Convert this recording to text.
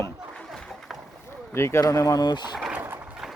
যেই কারণে মানুষ।